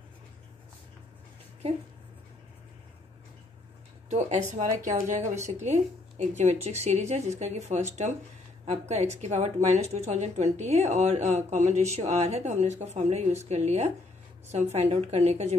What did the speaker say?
ठीक है, तो एस हमारा क्या हो जाएगा, बेसिकली एक ज्योमेट्रिक सीरीज है जिसका कि फर्स्ट टर्म आपका x की पावर -2020 है और common ratio are है, तो हमने इसका फॉर्मूला यूज़ कर लिया sum find out करने का।